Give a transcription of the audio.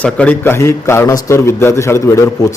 सकाळी काही कारणास्तव विद्यार्थी शाळेत वेळेवर पोहोचत.